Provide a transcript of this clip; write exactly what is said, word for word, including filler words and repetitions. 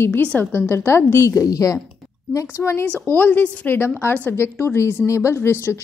भी स्वतंत्रता दी गई है। Next one is all this freedom are subject to reasonable restriction.